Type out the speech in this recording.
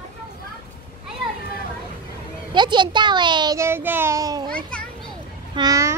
有捡到哎，对不对？啊。